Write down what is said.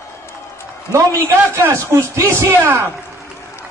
No migajas, justicia.